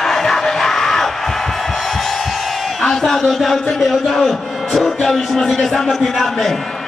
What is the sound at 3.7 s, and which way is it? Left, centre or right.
A man's voice, centre.